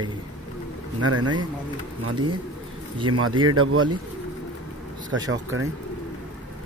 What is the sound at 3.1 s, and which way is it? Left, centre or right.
Speech, right.